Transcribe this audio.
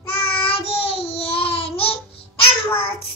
Yeni.